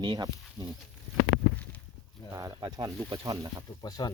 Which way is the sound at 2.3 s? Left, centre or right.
Right.